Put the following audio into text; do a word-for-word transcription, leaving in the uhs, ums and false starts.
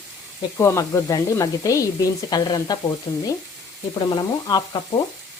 ఎక్కువ మగ్గొద్దండి, మగ్గితే ఈ beans colour అంతా పోతుంది. ఇప్పుడు మనము హాఫ్ కప్పు.